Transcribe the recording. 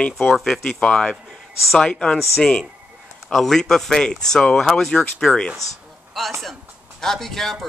2455, sight unseen, a leap of faith. So how was your experience? Awesome. Happy camper.